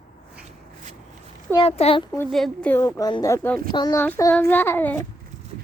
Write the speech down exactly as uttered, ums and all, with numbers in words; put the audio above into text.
Ja też pójdę drugą drogą, to na rowery.